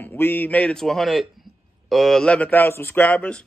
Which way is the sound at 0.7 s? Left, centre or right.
Centre.